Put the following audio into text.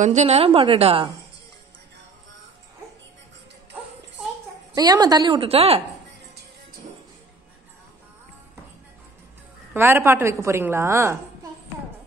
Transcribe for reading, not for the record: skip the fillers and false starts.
கொஞ்ச நேரம் பாடுடா. ஏமா தள்ளி விட்டுட்ட? வேற பாட்டு வைக்க போறீங்களா?